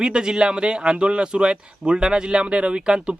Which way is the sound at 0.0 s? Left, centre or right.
Centre.